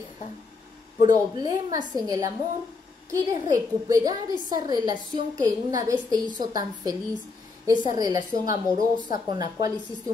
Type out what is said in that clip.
Problemas en el amor, quieres recuperar esa relación que una vez te hizo tan feliz, esa relación amorosa con la cual hiciste.